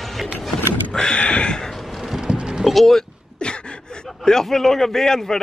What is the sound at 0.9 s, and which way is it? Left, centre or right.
Speech, centre.